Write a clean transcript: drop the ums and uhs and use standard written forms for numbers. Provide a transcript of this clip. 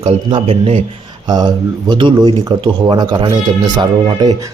કલ્પનાબેનને વધુ લોહી નીકળતું હોવાના કારણે તેમને સારવાર માટે.